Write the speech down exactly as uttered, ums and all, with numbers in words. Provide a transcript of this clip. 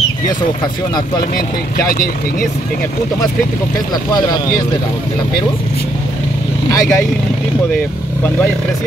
Y eso ocasiona actualmente que hay en, es, en el punto más crítico, que es la cuadra diez de la, de la Perú, haya ahí un tipo de, cuando haya crecido.